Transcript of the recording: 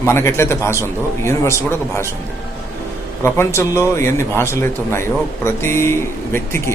మనకెట్లయితే భాష ఉందో యూనివర్స్ కూడా ఒక భాష ఉంది. ప్రపంచంలో ఎన్ని భాషలు అయితే ఉన్నాయో ప్రతి వ్యక్తికి.